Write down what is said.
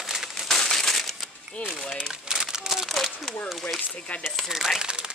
Anyway, oh, word wasting unnecessary money.